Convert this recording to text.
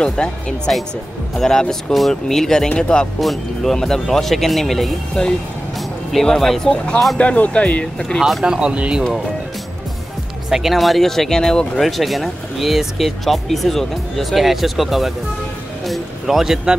होता है इनसाइड से। अगर आप इसको मील करेंगे तो आपको मतलब रॉ चिकन नहीं मिलेगी। सही। Flavour wise cook half done होता है ये तकरीबन। Half done already हुआ होता है। सेकंड हमारी जो चिकन है वो ग्रिल्ड चिकन है। ये इसके चॉप पीसेस होते हैं जो इसके हैशेस को कवर करते हैं। रॉ जितना।